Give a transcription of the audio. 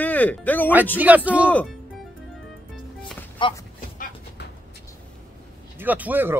내가 원래 아니, 네가 두. 아. 네가 두해 그럼.